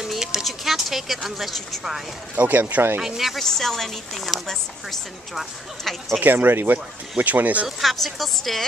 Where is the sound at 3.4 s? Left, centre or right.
Centre.